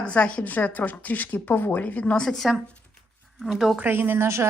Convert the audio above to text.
Захід вже трішки поволі відноситься до України, на жаль.